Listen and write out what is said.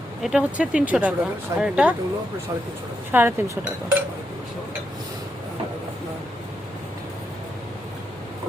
এটা হচ্ছে 300 টাকা। আর এটা? এটা হলো আপনার 350 টাকা। 350 টাকা। 350। আর আপনার।